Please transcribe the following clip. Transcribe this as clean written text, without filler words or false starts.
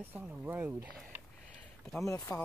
It's on a road, but I'm going to follow.